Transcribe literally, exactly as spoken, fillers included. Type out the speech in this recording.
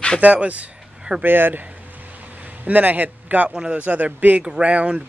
But that was her bed. And then I had got one of those other big round